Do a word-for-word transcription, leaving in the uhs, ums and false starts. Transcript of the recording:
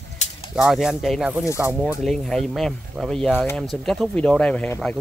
Rồi thì anh chị nào có nhu cầu mua thì liên hệ giùm em. Và bây giờ em xin kết thúc video đây và hẹn gặp lại.